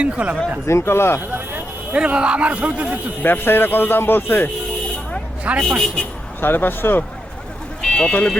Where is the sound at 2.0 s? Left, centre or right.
Centre.